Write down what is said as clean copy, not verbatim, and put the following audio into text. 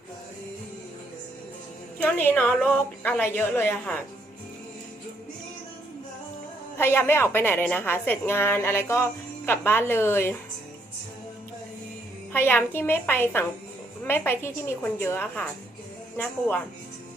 ช่วงนี้เนาะโรคอะไรเยอะเลยอะค่ะ พยายามไม่ออกไปไหนเลยนะคะ เสร็จงานอะไรก็กลับบ้านเลย พยายามที่ไม่ไปที่ที่มีคนเยอะอะค่ะ น่ากลัว